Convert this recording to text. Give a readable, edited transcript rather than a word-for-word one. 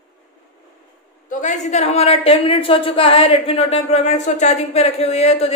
तो गाइस इधर हमारा 10 मिनट्स हो चुका है, Redmi Note 9 Pro Max को चार्जिंग पे रखे हुए है। तो।